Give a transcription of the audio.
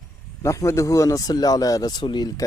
নাহমাদুহু ওয়া নুসাল্লি আলা রাসূলিল।